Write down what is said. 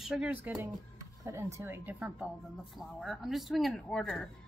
Sugar's getting put into a different bowl than the flour. I'm just doing it in order.